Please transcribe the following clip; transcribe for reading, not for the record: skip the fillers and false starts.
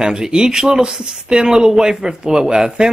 Each little thin little wafer, thin